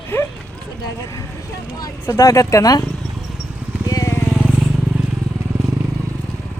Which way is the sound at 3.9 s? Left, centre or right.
Left.